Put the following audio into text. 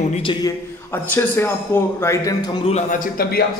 होनी चाहिए, अच्छे से आपको right hand thumb rule आना चाहिए, तभी आप।